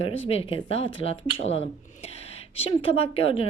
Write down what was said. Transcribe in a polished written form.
Bir kez daha hatırlatmış olalım. Şimdi tabak gördüğünüz